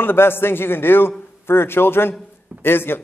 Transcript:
One of the best things you can do for your children is,